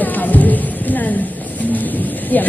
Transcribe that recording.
พี่นัน